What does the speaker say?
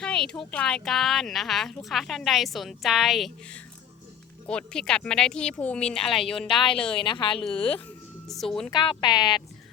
ให้ทุกรายการนะคะ ลูกค้าท่านใดสนใจ กดพิกัดมาได้ที่ภูมินอะไหล่ยนต์ได้เลยนะคะ หรือ 098